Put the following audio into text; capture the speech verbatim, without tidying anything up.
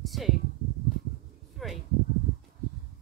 Two, three.